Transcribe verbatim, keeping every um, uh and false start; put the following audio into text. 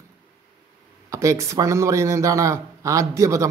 അപ്പോൾ X one എന്ന് പറയുന്നത് എന്താണ്? ആദ്യ പദം.